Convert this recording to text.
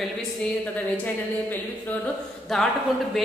పెల్విస్ని తర్వాత వెజైనల్ని పెల్విక్ ఫ్లోర్ను దాటుకుంటూ.